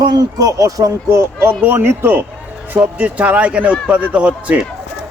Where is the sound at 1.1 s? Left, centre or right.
Right.